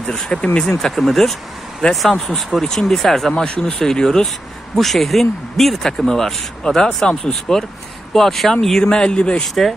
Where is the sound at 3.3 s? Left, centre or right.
Centre.